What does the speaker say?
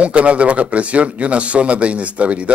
Un canal de baja presión y una zona de inestabilidad.